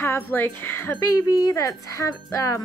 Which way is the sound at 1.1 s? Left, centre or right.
Left.